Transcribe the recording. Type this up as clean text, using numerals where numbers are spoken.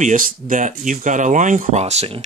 Obvious that you've got a line crossing.